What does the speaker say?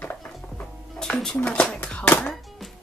Too much like color.